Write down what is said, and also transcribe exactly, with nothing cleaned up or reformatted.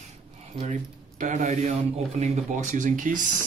Very bad idea on opening the box using keys.